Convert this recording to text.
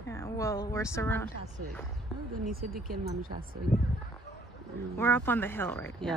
Yeah, well, we're surrounded. আছে, ওই তো নিচের দিকের মানুষ আছে। We're up on the hill right now.